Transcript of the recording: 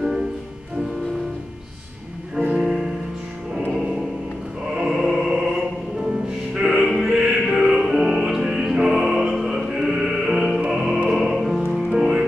Смычок опущенный, мелодия допета. Мой.